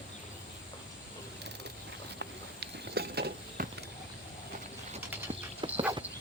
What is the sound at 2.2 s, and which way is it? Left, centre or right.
Clip-clop, right.